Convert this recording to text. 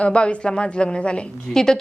22ला माझं लग्न झाले. तिथं.